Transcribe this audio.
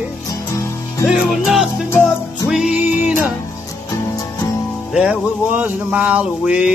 There was nothing but between us that wasn't a mile away.